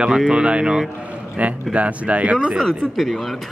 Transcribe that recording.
まあ東大のね、男子大学生。ヒロノさん映ってるよ、あなた。